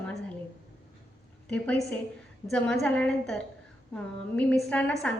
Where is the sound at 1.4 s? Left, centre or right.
Centre.